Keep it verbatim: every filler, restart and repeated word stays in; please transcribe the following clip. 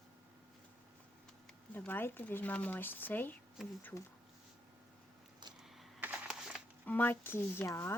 Давайте візьмемо ось цей YouTube. Макіяж.